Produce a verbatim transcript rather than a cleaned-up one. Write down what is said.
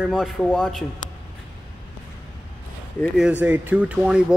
Very much for watching. It is a two twenty volt.